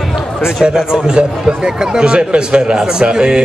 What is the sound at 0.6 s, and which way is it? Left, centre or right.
A man's voice, centre.